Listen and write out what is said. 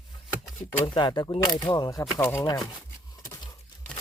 ที่ตวนศาสตร์แต่คุณยายท่องนะครับ เข้าห้องน้ำ